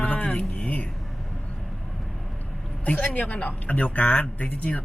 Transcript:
มันต้องกินอย่างนี้ ก็คืออันเดียวกันเหรอ อันเดียวกันแต่จริงๆ